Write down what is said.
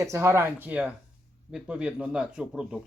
Це гарантія відповідно на цю продукцію.